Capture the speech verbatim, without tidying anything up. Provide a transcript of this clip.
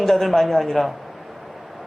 자들만이 아니라.